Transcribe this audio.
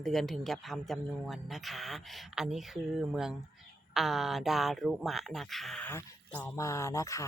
เดือนถึงจะทำจำนวนนะคะ อันนี้คือเมือง ดารุมะนะคะ ต่อมานะคะ